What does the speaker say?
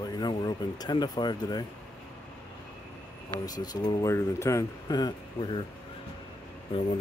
Let you know we're open 10 to 5 today. Obviously it's a little later than 10. We're here. But I want